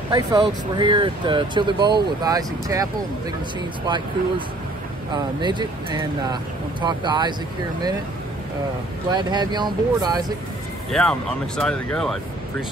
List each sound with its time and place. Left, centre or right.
0.1 s speech: centre
5.4 s speech: centre
9.1 s speech: centre
10.9 s speech: centre